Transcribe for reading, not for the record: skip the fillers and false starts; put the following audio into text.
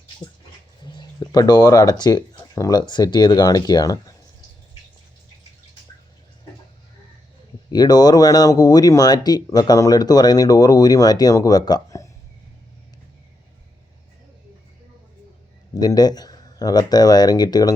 ഇപ്പോൾ ഡോർ അടച്ച് നമ്മൾ സെറ്റ് ചെയ്ത് കാണിക്കുകയാണ്. ഈ ഡോറ് വേണേൽ നമുക്ക് ഊരി മാറ്റി വെക്കാം. നമ്മളെടുത്ത് പറയുന്ന ഈ ഡോറ് ഊരി മാറ്റി നമുക്ക് വെക്കാം. ഇതിന്റെ അകത്തെ വയറിംഗ് കിറ്റുകളും.